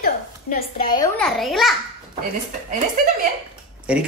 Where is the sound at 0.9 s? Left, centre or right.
Centre.